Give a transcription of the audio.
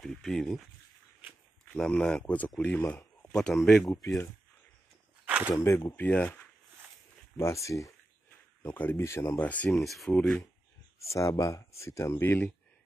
Pilipili, namna ya kuweza kulima, kupata mbegu pia, basi nakukaribisha. Namba ya simu ni 0762.